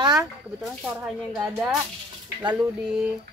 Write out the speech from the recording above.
Kebetulan sorhanya nggak ada, lalu di.